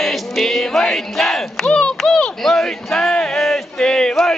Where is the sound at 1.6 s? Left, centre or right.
Centre.